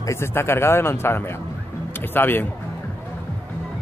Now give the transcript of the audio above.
Esta está cargada de manzana, mira. Está bien.